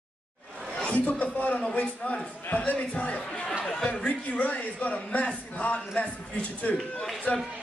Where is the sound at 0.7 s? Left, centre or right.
Left.